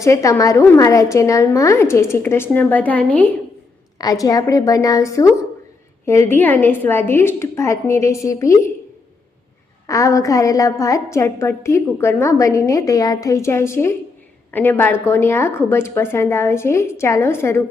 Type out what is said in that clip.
છે તમારું મારા ચેનલમાં. જય શ્રી કૃષ્ણ બધાને. આજે આપણે બનાવશું હેલ્ધી અને સ્વાદિષ્ટ ભાતની રેસીપી. આ વઘારેલા ભાત ઝટપટથી કુકરમાં બનીને તૈયાર થઈ જાય છે અને બાળકોને આ ખૂબ જ પસંદ આવે છે. ચાલો શરૂ.